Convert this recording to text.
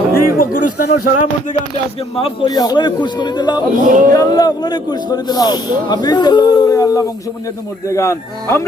এই গুরুস্থানের সারা মুর্দেগান আজকে মাফ করিয়া হকলরে খুশ করে দিলাম। আল্লাহ, হকলরে খুশ করে দিলাম। হাফিজ আল্লাহ বংশবন্ধু মুর্দেগান আমরা।